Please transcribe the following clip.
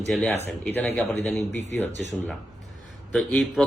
জেলে আছেন, এটা নাকি আবার ইদানিং বিক্রি হচ্ছে শুনলাম। তো এই।